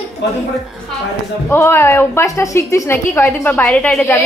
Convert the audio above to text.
ও অভ্যাসটা শিখছিস নাকি কয়েকদিন পর বাইরে টাইরে যাবি?